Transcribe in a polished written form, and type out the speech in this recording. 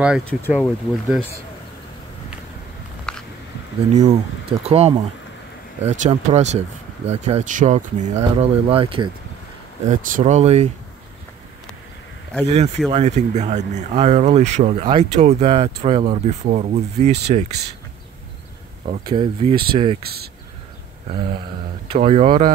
Try to tow it with this, the new Tacoma. It's impressive. Like, it shocked me. I really like it. It's really, I didn't feel anything behind me. I really shocked. I towed that trailer before with V6. Okay, V6 Toyota.